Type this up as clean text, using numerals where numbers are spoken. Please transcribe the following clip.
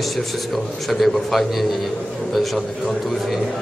Wszystko przebiegło fajnie i bez żadnych kontuzji.